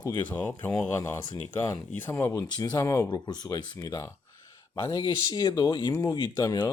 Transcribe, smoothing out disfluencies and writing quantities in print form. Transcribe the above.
국에서 병화가 나왔으니까 이 삼합은 진삼합으로 볼 수가 있습니다. 만약에 C에도 인목이 있다면